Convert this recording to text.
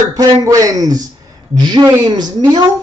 Penguins, James Neal.